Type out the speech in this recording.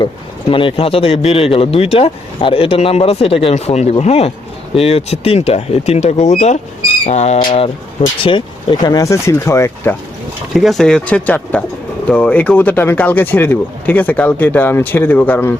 মানে খাঁচা থেকে বেরিয়ে গেল দুইটা। আর এটার নাম্বার আছে, এটাকে আমি ফোন দিব। হ্যাঁ, এই হচ্ছে তিনটা, এই তিনটা কবুতর। আর হচ্ছে এখানে আছে সিলখাওয়া একটা, ঠিক আছে? এই হচ্ছে চারটা। তো এই কবুতরটা আমি কালকে ছেড়ে দিব, ঠিক আছে? কালকে এটা আমি ছেড়ে দিব, কারণ